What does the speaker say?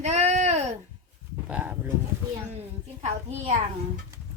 เด้อ ป้าลุง กินข้าวเที่ยง